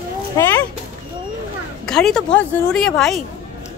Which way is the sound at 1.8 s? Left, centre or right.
Centre.